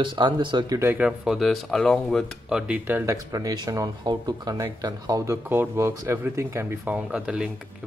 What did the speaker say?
And the circuit diagram for this, along with a detailed explanation on how to connect and how the code works, everything can be found at the link.